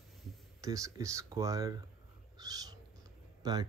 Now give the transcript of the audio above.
This square pattern.